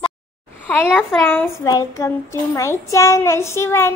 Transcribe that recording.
Hello friends, welcome to my channel Shivan.